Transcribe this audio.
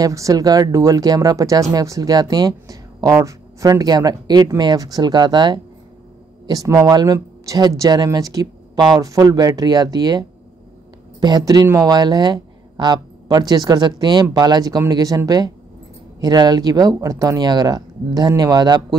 Megapixel का, dual camera 50 megapixel के आते हैं और front camera 8 megapixel का आता है। इस मोबाइल में 6000 mAh की पावरफुल बैटरी आती है। बेहतरीन मोबाइल है, आप परचेज़ कर सकते हैं बालाजी कम्युनिकेशन पे, हीरालाल की बाग, अरतौनी, आगरा। धन्यवाद। आपको।